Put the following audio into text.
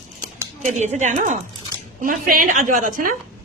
কে দিয়েছে জানো? তোমার ফ্রেন্ড আজওয়াদ আছে না?